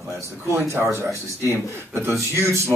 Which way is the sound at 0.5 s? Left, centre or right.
Right.